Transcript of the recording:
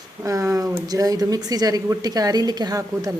ಇದು ಮಿಕ್ಸಿ ಜಾರಿಗೆ ಒಟ್ಟಿಗೆ ಅರಿಲಿಕ್ಕೆ ಹಾಕುವುದಲ್ಲ.